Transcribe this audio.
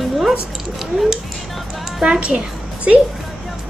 Back here. See?